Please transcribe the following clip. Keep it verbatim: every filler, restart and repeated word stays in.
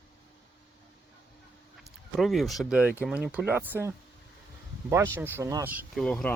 Провівши деякі маніпуляції, бачимо, що наш кілограм.